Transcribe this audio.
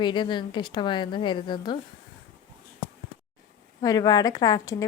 Video നിങ്ങൾക്ക് ഇഷ്ടമായെന്ന് കരുതുന്നു. ഒരുപാട് ക്രാഫ്റ്റിന്റെ.